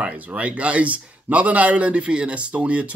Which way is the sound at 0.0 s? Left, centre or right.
Right.